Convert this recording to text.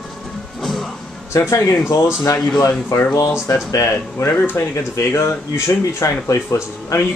So I'm trying to get in close and not utilizing fireballs. That's bad. Whenever you're playing against Vega, you shouldn't be trying to play footsies. I mean, you